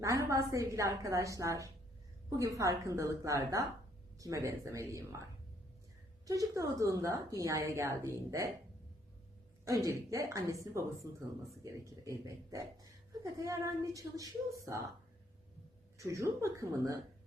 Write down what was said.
Merhaba sevgili arkadaşlar. Bugün farkındalıklarda kime benzemeliyim var. Çocuk doğduğunda, dünyaya geldiğinde öncelikle annesini babasını tanıması gerekir elbette. Fakat eğer anne çalışıyorsa çocuğun bakımını